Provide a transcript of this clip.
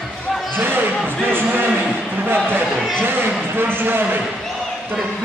James Dolciani to the red table. James Dolciani to the